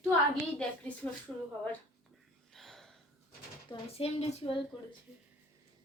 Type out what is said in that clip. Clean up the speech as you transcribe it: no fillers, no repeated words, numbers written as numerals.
একটু আগেই দেখ ক্রিসমাস শুরু হওয়ার। তো আমি সেম রিচুয়াল করেছি।